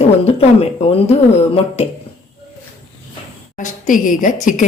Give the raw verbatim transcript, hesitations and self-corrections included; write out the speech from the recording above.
ಒಂದು ಟೊಮೆಟೊ, ಒಂದು ಮೊಟ್ಟೆ. ಫಸ್ಟಿಗೆ ಈಗ ಚಿಕನ್.